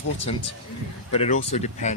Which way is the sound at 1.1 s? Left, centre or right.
Centre.